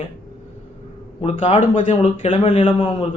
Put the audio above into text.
உங்களுக்கு காடும் பார்த்தீங்கன்னா உங்களுக்கு கிழமை நிலமாகவும் இருக்குது.